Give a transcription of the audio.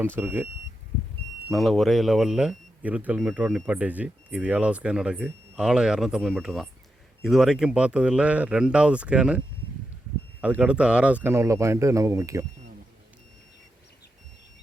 இருக்குது. நல்லா ஒரே லெவலில் 27 மீட்டரோட நிப்பாட்டேஜ். இது ஏழாவது ஸ்கேன் நடக்கு. ஆழம் 250 மீட்டர் தான். இது வரைக்கும் பார்த்ததில் ரெண்டாவது ஸ்கேனு, அதுக்கடுத்து ஆறாவது ஸ்கேன் உள்ள பாயிண்ட்டு நமக்கு முக்கியம்.